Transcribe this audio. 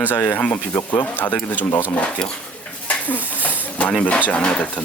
사이에 한번 비볐고요. 다대기도 좀 넣어서 먹을게요. 많이 맵지 않아야 될 텐데.